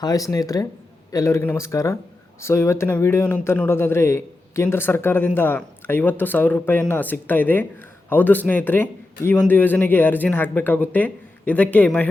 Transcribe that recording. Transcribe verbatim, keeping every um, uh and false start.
Hi ಸ್ನೇಹಿತರೆ, ಎಲ್ಲರಿಗೂ ನಮಸ್ಕಾರ. ಸೊ ಇವತ್ತಿನ ವಿಡಿಯೋನಂತ ನೋಡೋದಾದರೆ, ಕೇಂದ್ರ ಸರ್ಕಾರದಿಂದ ಐವತ್ತು ಸಾವಿರ ರೂಪಾಯಿಯನ್ನು ಸಿಗ್ತಾ ಇದೆ. ಹೌದು ಸ್ನೇಹಿತರೆ, ಈ ಒಂದು ಯೋಜನೆಗೆ ಅರ್ಜಿನ ಹಾಕಬೇಕಾಗುತ್ತೆ. ಇದಕ್ಕೆ ಮಹಿಳೆ.